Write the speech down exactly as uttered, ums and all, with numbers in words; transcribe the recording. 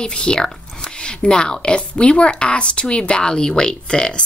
Here. Now, if we were asked to evaluate this,